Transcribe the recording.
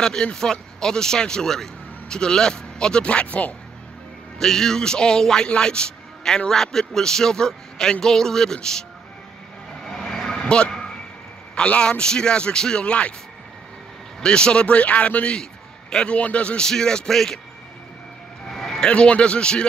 Up in front of the sanctuary, to the left of the platform. They use all white lights and wrap it with silver and gold ribbons. But Alam see it as a tree of life. They celebrate Adam and Eve. Everyone doesn't see it as pagan. Everyone doesn't see it.